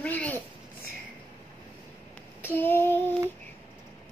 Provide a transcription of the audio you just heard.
Minute. Okay.